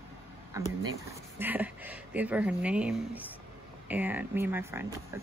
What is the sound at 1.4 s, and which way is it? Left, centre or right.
Speech, centre.